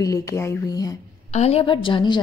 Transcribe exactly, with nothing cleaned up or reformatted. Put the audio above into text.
लेके आई हुई हैं। आलिया भट्ट जानी।